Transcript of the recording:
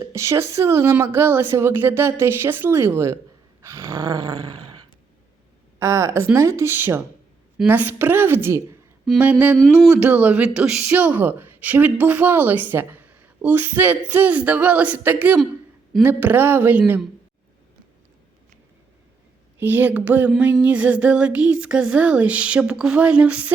Щосили намагалася виглядати щасливою. А знаєте що? Насправді мене нудило від усього, що відбувалося. Усе це здавалося таким неправильним. Якби мені заздалегідь сказали, що буквально все.